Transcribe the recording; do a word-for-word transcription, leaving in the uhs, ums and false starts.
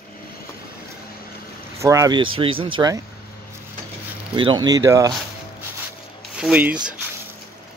For obvious reasons, right? We don't need uh, fleas.